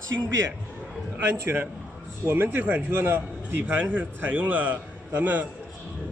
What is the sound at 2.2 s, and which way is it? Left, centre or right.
A man's voice, right.